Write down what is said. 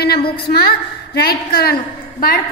એના બુક્સમાં રાઇટ કરવાનું. બાળકો.